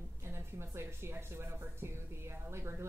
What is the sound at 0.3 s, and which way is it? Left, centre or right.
Speech, right.